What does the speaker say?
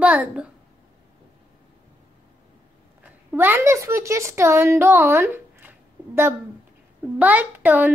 Bulb. When the switch is turned on, the bulb turns.